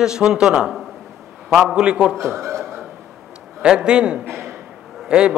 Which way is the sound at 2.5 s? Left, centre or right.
Centre.